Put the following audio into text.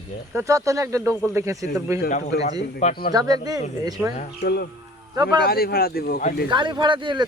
তো চল তো একটা ডোমকল দেখেছি, তোর বিয়ে করতে পেরেছি। যাবে একদিন এই সময়? চলো। চল। গাড়ি ভাড়া দিব। গাড়ি ভাড়া দিয়ে।